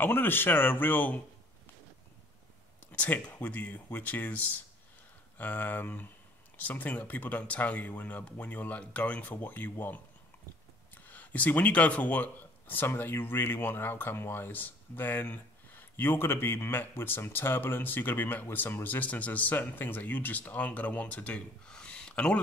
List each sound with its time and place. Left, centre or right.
0.0 s speech: left
2.9 s speech: left
18.9 s speech: left